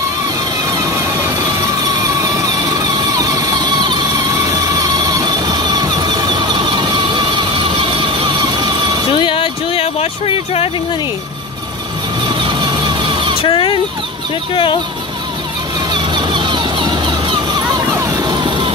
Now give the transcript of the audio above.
Julia, Julia, watch where you're driving, honey. Turn. Good girl.